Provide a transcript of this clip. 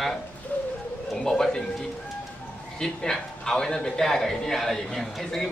ผมบอกว่าสิ่งที่ คิดเนี่ยเอาไอ้นั่นไปแก้กับไอ้เนี่ยอะไรอย่างเงี้ยให้ซื้อ